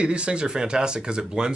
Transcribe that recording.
These things are fantastic because it blends